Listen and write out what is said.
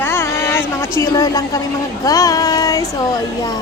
Guys, mga chiller lang kami mga guys. Oh, ayan.